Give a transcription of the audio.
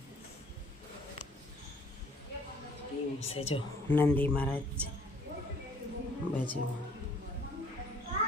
એવું છે જો, નંદી મહારાજ બાજુ.